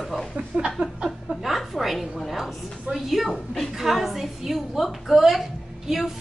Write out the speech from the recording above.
Not for anyone else, for you. Because if you look good, you